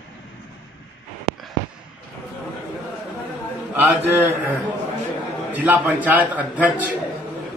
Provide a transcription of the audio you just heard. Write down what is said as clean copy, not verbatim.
आज जिला पंचायत अध्यक्ष।